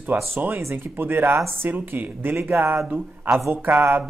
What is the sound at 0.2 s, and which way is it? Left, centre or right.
Speech, right.